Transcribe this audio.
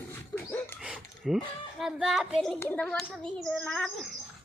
అబ్బా, పెళ్లి కింద పడుతుంది, ఇది నాది.